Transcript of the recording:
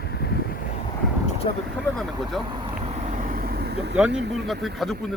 주차도 편하다는 거죠. 연인분 같은 가족분들.